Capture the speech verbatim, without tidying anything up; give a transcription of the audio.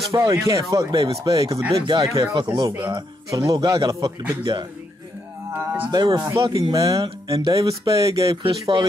Farley can't fuck David Spade because the big guy can't fuck a little guy. So the little guy gotta fuck the big guy. They were fucking, man. And David Spade gave Chris Farley.